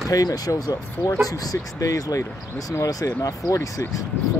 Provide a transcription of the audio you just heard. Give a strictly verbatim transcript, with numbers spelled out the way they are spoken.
Payment shows up four to six days later. Listen to what I said, not forty-six, four.